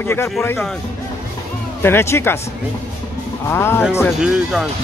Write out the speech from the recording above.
Llegar por ahí. ¿Tenés chicas? Sí. Ah, tengo chicas.